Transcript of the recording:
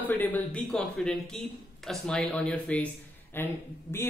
Comfortable, be confident, keep a smile on your face and be